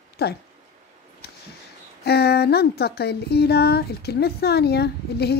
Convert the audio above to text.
طيب، ننتقل إلى الكلمة الثانية اللي هي.